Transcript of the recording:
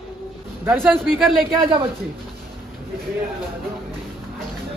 दर्शन speaker लेके आ जा बच्चे।